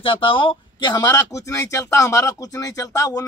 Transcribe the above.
चाहता हूँ कि हमारा कुछ नहीं चलता, हमारा कुछ नहीं चलता, वो।